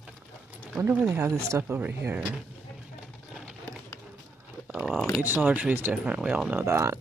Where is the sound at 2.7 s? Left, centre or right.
Centre.